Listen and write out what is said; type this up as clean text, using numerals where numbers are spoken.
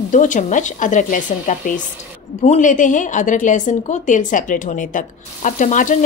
2 चम्मच अदरक लहसुन का पेस्ट। भून लेते हैं अदरक लहसुन को तेल सेपरेट होने तक। अब टमाटर।